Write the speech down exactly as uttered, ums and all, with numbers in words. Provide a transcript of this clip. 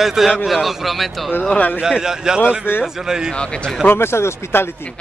Esto ya Me comprometo. Pues, órale. Ya, ya, ya está la invitación ahí. No, qué chido. Promesa de hospitality.